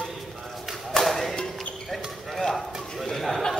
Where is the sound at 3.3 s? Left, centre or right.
Centre.